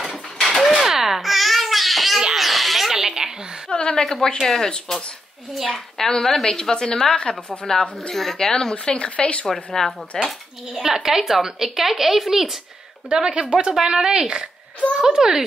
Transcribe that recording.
Ja. Ja, lekker, lekker. Dat is een lekker bordje hutspot. Ja. Ja, we moeten wel een beetje wat in de maag hebben voor vanavond natuurlijk, hè. En er moet flink gefeest worden vanavond, hè. Ja. Nou, kijk dan. Ik kijk even niet. Maar dan ik het bord al bijna leeg. Goed hoor, Lucie.